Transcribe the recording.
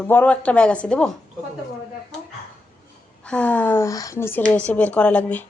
বড় একটা ব্যাগ আছে, দেবো? হ্যাঁ, নিচে রয়েছে, বের করা লাগবে।